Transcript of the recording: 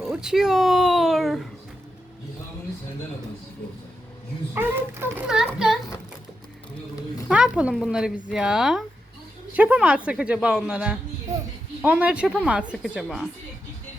Uçuyor. Ne yapalım bunları biz ya? Çöpe mi atsak acaba onları? Onları çöpe mi atsak acaba?